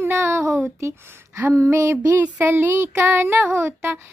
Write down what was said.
न होती, हम में भी सलीका न होता।